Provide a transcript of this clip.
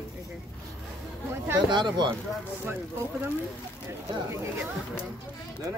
Right here. That's another one. What, both of them? Yeah. Okay, you get both of them.